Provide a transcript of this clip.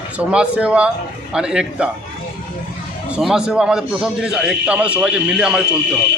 সমাজসেবা আর একতা। সমাজসেবা আমাদের প্রথম জিনিস, আর একতা আমাদের সবাইকে মিলে আমাদের চলতে হবে।